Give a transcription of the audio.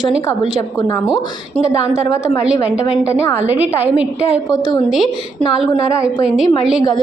కబుర్లు చెప్పుకున్నాము. ఇంకా దాని తర్వాత మళ్ళీ వెంట వెంటనే ఆల్రెడీ టైం ఇట్టే అయిపోతూ ఉంది, 4:30 అయిపోయింది. మళ్ళీ గదులు.